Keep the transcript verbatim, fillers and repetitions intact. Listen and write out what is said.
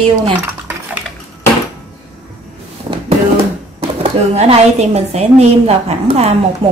Tiêu nè, đường đường ở đây thì mình sẽ nêm là khoảng là một muỗng.